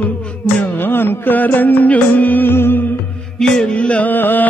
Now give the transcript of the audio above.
ഞാൻ കരഞ്ഞു. എല്ലാ.